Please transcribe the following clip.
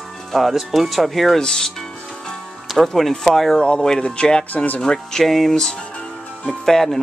This blue tub here is Earth, Wind, and Fire, all the way to the Jacksons and Rick James, McFadden and